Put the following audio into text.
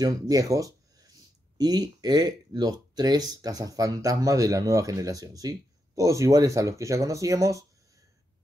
Viejos. Y los tres cazafantasmas de la nueva generación, ¿sí? Todos iguales a los que ya conocíamos.